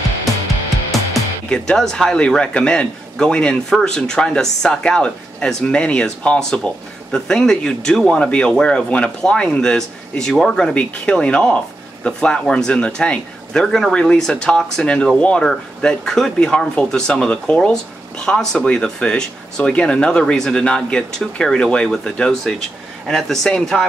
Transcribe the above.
It does highly recommend going in first and trying to suck out as many as possible. The thing that you do want to be aware of when applying this is you are going to be killing off the flatworms in the tank. They're going to release a toxin into the water that could be harmful to some of the corals, possibly the fish. So again, another reason to not get too carried away with the dosage. And at the same time,